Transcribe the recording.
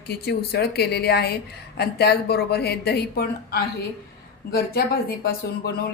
मटकीची उसळ केलेली आहे आणि त्याचबरोबर हे दही पण आहे घरच्या भाजणीपासून बनवले.